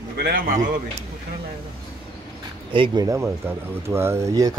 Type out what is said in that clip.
पहले ना मामा को भेज। एक मिनट, हाँ, मैं बता रहा हूँ, थोड़ा ये।